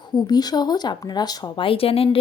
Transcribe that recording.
খুবই সহজ, আপনারা সবাই জানেন।